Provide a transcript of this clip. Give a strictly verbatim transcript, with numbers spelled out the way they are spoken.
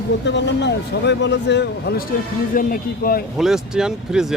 বলতে পারলাম না, সবাই বলে যে হলস্টেইন ফ্রিজিয়ান না কি কয়। হলেস্টিয়ান ফ্রিজিয়ান।